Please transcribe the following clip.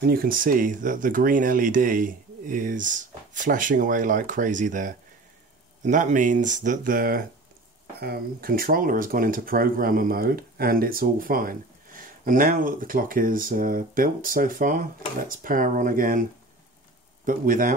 And you can see that the green LED is flashing away like crazy there. And that means that the controller has gone into programmer mode and it's all fine. And now that the clock is built so far, let's power on again, but without